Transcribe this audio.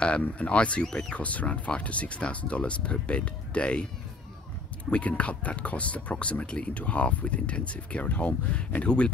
An ICU bed costs around $5,000 to $6,000 per bed day. We can cut that cost approximately into half with intensive care at home. And who will